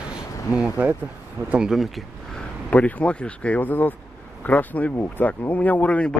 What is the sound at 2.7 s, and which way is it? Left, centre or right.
Speech, left.